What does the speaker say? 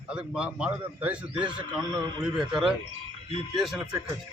ಅದಕ್ಕೆ ಮಾಡೋದು ದೇಶ ಕಾನೂನು ಉಳಿಬೇಕಾರೆ ಈ ಕೇಸನ್ನು ಫಿಕ್.